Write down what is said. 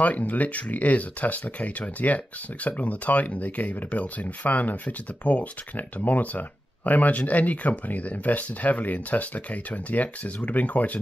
Titan literally is a Tesla K20X, except on the Titan they gave it a built-in fan and fitted the ports to connect a monitor. I imagine any company that invested heavily in Tesla K20Xs would have been quite